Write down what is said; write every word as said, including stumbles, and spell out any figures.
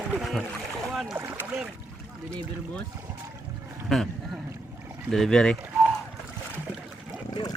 Deliver, boss. Delivery.